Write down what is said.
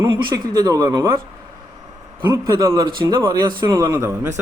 Bunun bu şekilde de olanı var. Grup pedallar içinde varyasyon olanı da var. Mesela